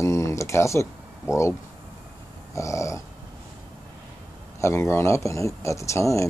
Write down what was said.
In the Catholic world, having grown up in it at the time.